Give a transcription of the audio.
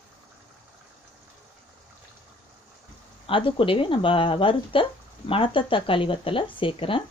அது கூடவே நம்ம வறுத்த மணத்த தக்காளி வத்தலை சேர்க்குறேன்.